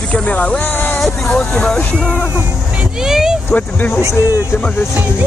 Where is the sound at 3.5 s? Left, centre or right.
Left.